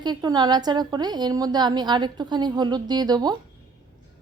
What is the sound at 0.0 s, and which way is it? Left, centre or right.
A woman's voice, centre.